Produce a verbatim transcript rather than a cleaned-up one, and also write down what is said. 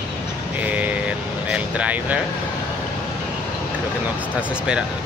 El, el driver creo que nos estás esperando.